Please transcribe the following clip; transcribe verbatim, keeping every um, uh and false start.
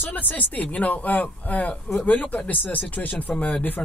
So let's say, Steve, you know, uh, uh, we look at this uh, situation from a different